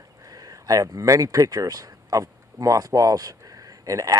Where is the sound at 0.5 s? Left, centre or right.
Right.